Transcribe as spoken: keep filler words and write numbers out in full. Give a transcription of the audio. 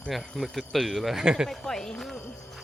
เนี่ยมืดตื้อๆเลย จะไปปล่อยนู่น